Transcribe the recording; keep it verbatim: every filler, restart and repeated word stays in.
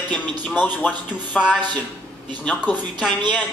Mickey Mouse, what's too fast? It's not curfew time yet.